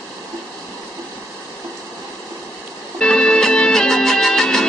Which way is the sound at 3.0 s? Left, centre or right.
Centre.